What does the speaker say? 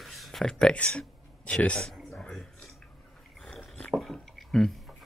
Five packs. Cheers.